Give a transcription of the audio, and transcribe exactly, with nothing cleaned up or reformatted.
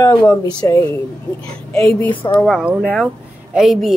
I'm going to be saying A B for a while now. A B.